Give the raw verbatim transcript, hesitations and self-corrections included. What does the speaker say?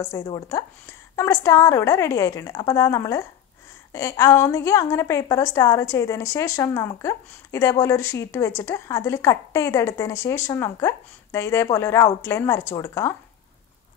ചെയ്ത് കൊടുത്ത് നമ്മുടെ സ്റ്റാർ ഇവിടെ റെഡി ആയിട്ടുണ്ട്. അപ്പോൾ അതാ നമ്മൾ ഒന്നുകിൽ അങ്ങനെ പേപ്പർ സ്റ്റാർ ചെയ്തതിന് ശേഷം നമുക്ക് ഇതേപോലെ ഒരു ഷീറ്റ് വെച്ചിട്ട് അതിൽ കട്ട് ചെയ്തെടുത്തതിന് ശേഷം നമുക്ക് ഇതേപോലെ ഒരു ഔട്ട്ലൈൻ വരച്ചു കൊടുക്കാം.